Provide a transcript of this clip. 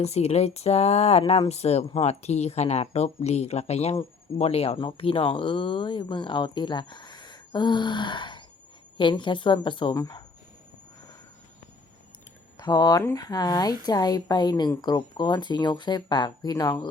จั่งซี้เลยจ้า นำเสิร์ฟฮอดที่ ขนาดหลบหลีกแล้วก็ยังบ่แล้วเนาะพี่น้องเอ้ย เบิ่งเอาติล่ะ เอ้ย เห็นแค่ส่วนผสม ถอนหายใจไปหนึ่งกรบก่อนสิยกใส่ปากพี่น้อง